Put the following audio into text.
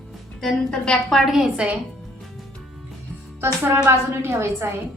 त्यानंतर back part घ्यायचा आहे, तो सरळ बाजूने ठेवायचा आहे.